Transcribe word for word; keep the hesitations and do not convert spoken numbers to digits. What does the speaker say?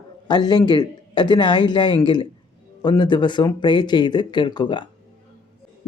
അല്ലെങ്കിൽ അതിനായില്ല എങ്കിൽ ഒന്ന് ദിവസവും പ്ലേ ചെയ്ത് കേൾക്കുക.